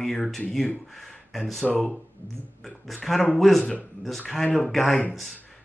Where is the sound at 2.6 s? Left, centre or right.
Centre.